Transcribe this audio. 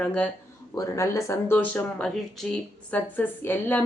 ஒரு நல்ல சந்தோஷம், மகிழ்ச்சி, சக்சஸ் எல்லாமே.